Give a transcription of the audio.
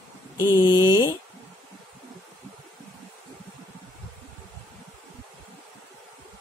A.